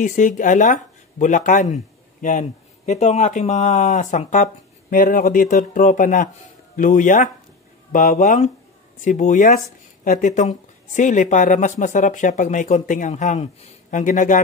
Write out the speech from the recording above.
Sisig ala Bulacan. Yan. Ito ang aking mga sangkap. Meron ako dito, tropa, na luya, bawang, sibuyas, at itong sili para mas masarap siya pag may konting anghang. Ang ginagamit